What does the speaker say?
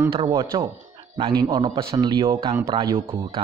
Terwaca, nanging ana pesen liya kang prayoga.